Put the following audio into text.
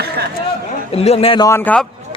เป็นเรื่องแน่นอนครับ